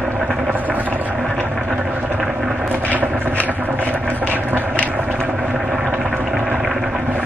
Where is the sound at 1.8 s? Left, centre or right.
Right.